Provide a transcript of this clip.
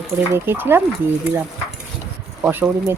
করে রেখেছিলাম, দিয়ে দিলাম। কসৌরি।